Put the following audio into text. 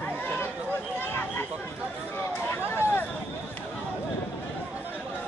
Une canette, là. Je sais pas.